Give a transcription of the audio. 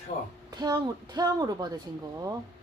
태왕으로 받으신 거.